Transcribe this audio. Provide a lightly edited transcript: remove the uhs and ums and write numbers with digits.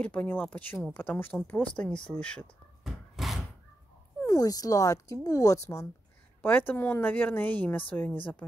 Поняла почему. Потому что он просто не слышит. Мой сладкий боцман. Поэтому он, наверное, имя свое не запоминает.